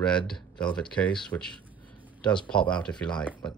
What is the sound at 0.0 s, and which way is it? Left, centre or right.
Speech, centre.